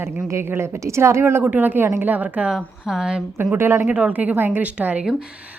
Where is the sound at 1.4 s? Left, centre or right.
Right.